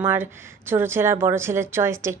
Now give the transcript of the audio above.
আমার ছোটো ছেলে আর বড় ছেলের চয়েসটা।